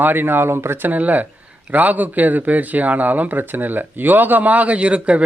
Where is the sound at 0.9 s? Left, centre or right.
Right.